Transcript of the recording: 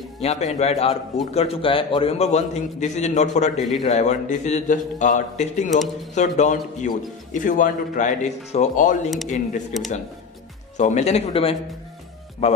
यहाँ पे Android R boot कर चुका है। और remember one thing, this is not for a daily driver, this is just a testing ROM, so don't use. If you want to try this, so all link in description. So मिलते हैं next video में, bye.